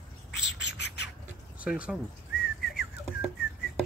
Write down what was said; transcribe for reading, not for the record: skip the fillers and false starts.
Sing a song.